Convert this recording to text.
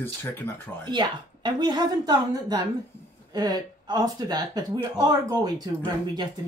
Is Cecchina tried. Yeah, and we haven't done them after that, but we are going to when we get the